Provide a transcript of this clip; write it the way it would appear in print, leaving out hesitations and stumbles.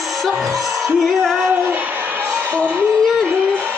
Sorcière, oh.